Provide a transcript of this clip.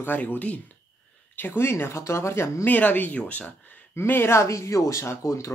Giocare Godin. Cioè, Godin ha fatto una partita meravigliosa, meravigliosa contro